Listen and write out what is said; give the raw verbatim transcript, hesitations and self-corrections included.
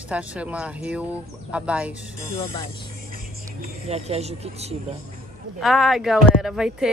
Tá, chama Rio Abaixo. Rio Abaixo. E aqui é Juquitiba. Ai, galera, vai ter.